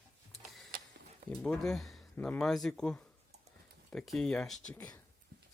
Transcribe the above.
І буде на мазіку такий ящик.